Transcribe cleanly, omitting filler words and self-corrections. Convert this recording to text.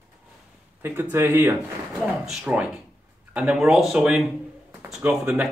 Hikite here, strike. And then we're also in to go for the neck.